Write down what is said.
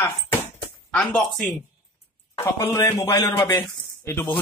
Unboxing সকলোৰে মোবাইলৰ বাবে এইটো বহুত।